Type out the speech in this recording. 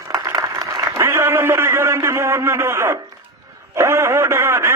बीજા નંબરની ગેરંટી હું આપને દઉં સાહેબ, 100%.